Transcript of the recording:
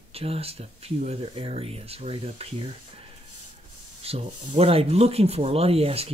Just a few other areas right up here. So what I'm looking for, a lot of you ask,